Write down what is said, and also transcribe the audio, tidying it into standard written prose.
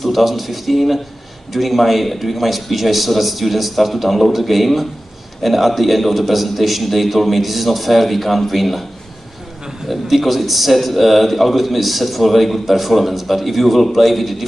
2015. During my speech, I saw that students start to download the game, and at the end of the presentation, they told me, this is not fair, we can't win. Because it's set, the algorithm is set for very good performance, but if you will play with the